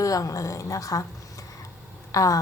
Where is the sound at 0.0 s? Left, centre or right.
Left.